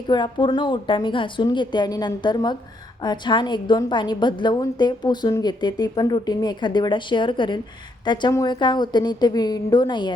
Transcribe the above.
एक वेळा पूर्ण ओटा मी घासून घेते आणि नंतर मग छान एक दोन पाणी बदलवून ते पुसून घेते. ते पण रुटीन मी एखाद्या वेळा शेअर करेल. त्याच्यामुळे काय होतं ना, इथे विंडो नाही आहे.